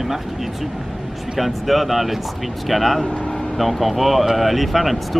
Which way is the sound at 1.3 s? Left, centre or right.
Centre.